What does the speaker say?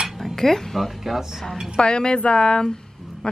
Dank u. Welke kaas? Parmezaan.